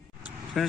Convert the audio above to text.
Friends.